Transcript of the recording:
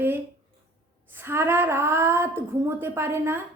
সারা রাত ঘুমোতে পারে না।